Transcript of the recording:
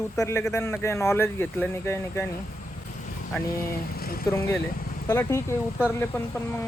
उतरले की त्यांना काही नॉलेज घेतलं नाही, काही नाही, काही नाही आणि उतरून गेले. चला ठीक आहे, उतरले पण पण मग.